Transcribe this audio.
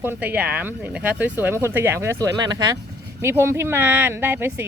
คลสยามนี่นะคะสวยๆมงคลสยามเขาจะสวยมากนะคะ มีพรหมพิมานได้ไป